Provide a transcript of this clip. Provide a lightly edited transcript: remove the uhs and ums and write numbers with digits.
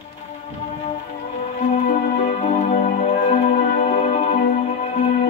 (no speech)